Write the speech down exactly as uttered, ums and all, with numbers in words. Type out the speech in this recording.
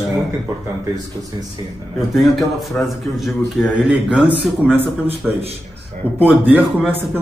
É muito importante isso que você ensina, né? Eu tenho aquela frase que eu digo que a elegância começa pelos pés. O poder começa pelos